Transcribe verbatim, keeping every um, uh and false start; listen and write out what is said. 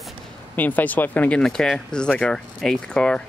Me and Face Wife gonna get in the car. This is like our eighth car.